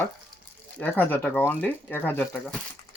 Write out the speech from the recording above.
1000 টাকা, অনলি 1000 টাকা।